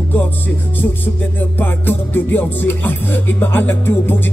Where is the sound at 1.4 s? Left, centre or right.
Left.